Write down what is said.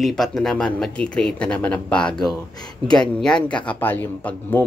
Lipat na naman, magki-create na naman ng bago. Ganyan kakapal yung pagmumukha.